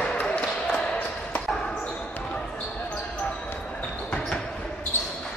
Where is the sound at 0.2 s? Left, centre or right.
Left.